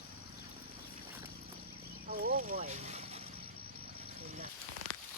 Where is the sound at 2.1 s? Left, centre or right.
Right.